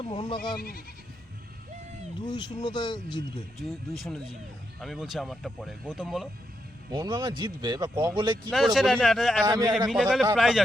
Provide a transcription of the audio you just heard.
মোহনবাগান 2-0-তে জিতবে। 2-0 জিতবে। আমি বলছি আমারটা পরে। গৌতম বলো। মোহনবাগান জিতবে বা ক গোলে কি করে না, সেটা বলি? না, একটা মিলে গেলে প্রাইজ।